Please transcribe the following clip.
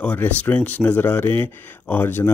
और रेस्टोरेंट्स नज़र आ रहे हैं और जनाब।